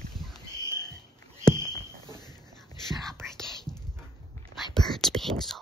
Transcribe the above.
Shut up, Ricky. My bird's being so.